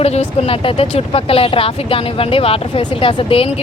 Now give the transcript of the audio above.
కూడా చూసుకున్నట్టయితే చుట్టుపక్కల ట్రాఫిక్ కానివ్వండి, వాటర్ ఫెసిలిటీ అసలు దేనికి.